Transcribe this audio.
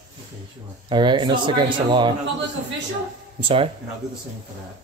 Okay, sure. All right, and it's against the law. Public official? I'm sorry? And I'll do the same for that.